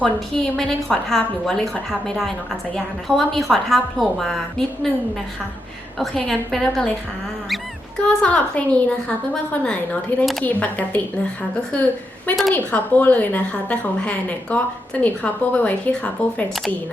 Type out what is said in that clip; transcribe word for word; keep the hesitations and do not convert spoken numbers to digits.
คนที่ไม่เล่นคอร์ดทาบหรือว่าเล่นคอร์ดทาบไม่ได้เนาะอาจจะยากนะ เพราะว่ามีคอร์ดทาบโผล่มานิดนึงนะคะ โอเคงั้นไปเริ่มกันเลยค่ะ ก็สำหรับเพลงนี้นะคะเพื่อนๆคนไหนเนาะที่เล่นคีย์ปกตินะคะ ก็คือไม่ต้องหนีบ capo เลยนะคะ แต่ของแพรเนี่ยก็จะหนีบ capo ไปไว้ที่ capo fret สี่